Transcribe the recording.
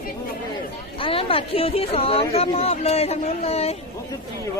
อันนั้นบัตรคิวที่สองก็มอบเลยทางนู้นเลย